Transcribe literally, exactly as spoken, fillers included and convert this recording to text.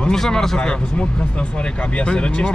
Nu se meargă că. Ai văzut, mă, că stă în soare, că abia păi, se răcește.